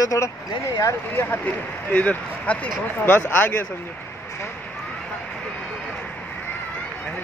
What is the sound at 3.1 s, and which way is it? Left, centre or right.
Speech, left.